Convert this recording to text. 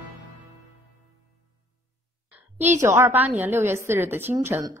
1928年6月4日的清晨，